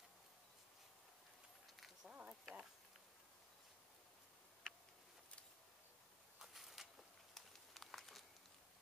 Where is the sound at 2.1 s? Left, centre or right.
Right.